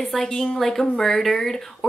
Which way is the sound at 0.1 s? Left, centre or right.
Centre.